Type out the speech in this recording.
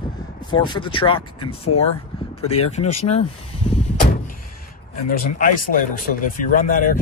4 for the truck and 4 for the air conditioner. And there's an isolator so that if you run that air